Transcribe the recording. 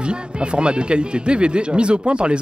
Un format de qualité DVD mis au point par les